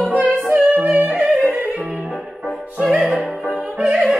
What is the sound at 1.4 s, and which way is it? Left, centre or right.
Music, right.